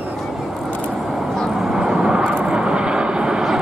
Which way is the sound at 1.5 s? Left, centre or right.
Centre.